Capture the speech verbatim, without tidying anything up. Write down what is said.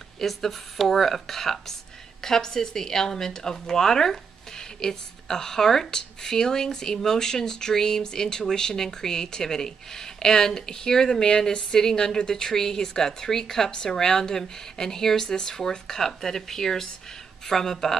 Is the Four of Cups. Cups is the element of water. It's a heart, feelings, emotions, dreams, intuition, and creativity. And here the man is sitting under the tree. He's got three cups around him, and here's this fourth cup that appears from above.